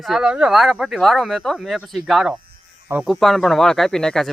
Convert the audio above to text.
હાલો, સમજો, વારા પરથી વારો મેં તો મેં પછી ગારો. હવે કુપ્પાને પણ વાળ કાપી નાખ્યા છે.